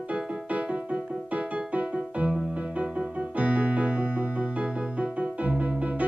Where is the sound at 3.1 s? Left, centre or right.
Right.